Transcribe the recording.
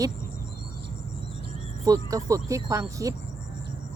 ด ฝึกก็ฝึกที่ความคิด